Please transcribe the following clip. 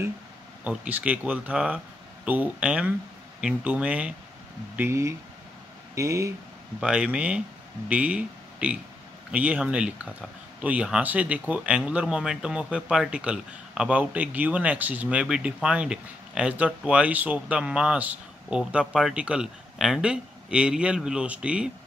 और किसके इक्वल था? To M into में D A by में डी टी, ये हमने लिखा था। तो यहाँ से देखो, angular momentum of a particle about a given axis may be defined as the twice of the mass of the particle and areal velocity।